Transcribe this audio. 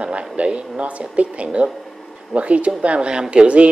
Lạnh đấy nó sẽ tích thành nước. Và khi chúng ta làm kiểu gì.